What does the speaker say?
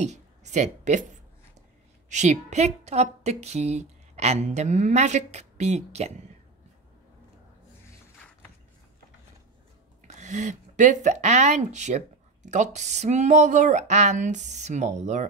Said Biff. She picked up the key and the magic began. Biff and Chip got smaller and smaller.